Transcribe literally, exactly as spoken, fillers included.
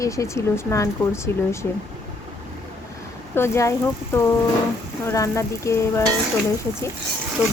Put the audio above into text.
এসেছিল, স্নান করছিল এসে। তো যাই হোক, তো রান্নার দিকে এবার চলে এসেছি। তো।